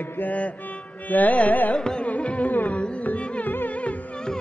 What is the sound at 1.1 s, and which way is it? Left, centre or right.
Carnatic music, left.